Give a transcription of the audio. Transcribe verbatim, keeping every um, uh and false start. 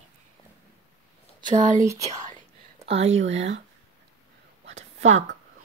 Charlie, Charlie, are you here? What the fuck?